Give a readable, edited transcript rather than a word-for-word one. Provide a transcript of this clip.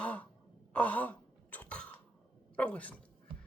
아하, 좋다 라고 했습니다.